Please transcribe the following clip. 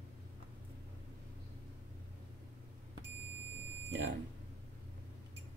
Yan.